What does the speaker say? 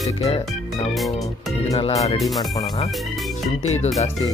ಅದಕ್ಕೆ ನಾವು ಇದನ್ನೆಲ್ಲ ರೆಡಿ ಮಾಡ್ಕೊಳೋಣ. ಶುಂಠಿ ಇದು ಜಾಸ್ತಿ.